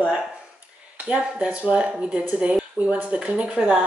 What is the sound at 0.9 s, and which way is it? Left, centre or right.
Speech, right.